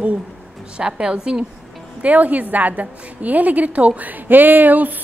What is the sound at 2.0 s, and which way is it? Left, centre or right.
A woman's voice, right.